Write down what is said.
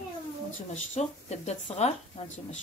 هانتوما شفتوا كتبدا تصغر، هانتوما.